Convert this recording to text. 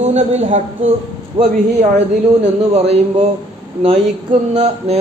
bill ഹഖ് വ ബിഹി യഅദിലൂൻ എന്ന് പറയുമ്പോൾ നയിക്കുന്ന